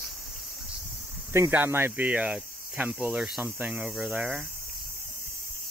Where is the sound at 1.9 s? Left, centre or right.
Right.